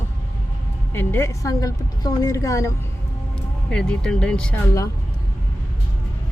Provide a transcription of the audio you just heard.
എന്റെ സങ്കല്പത്തിൽ തോന്നിയൊരു ഗാനം എഴുതിയിട്ടുണ്ട്. ഇൻഷാ അല്ലാ.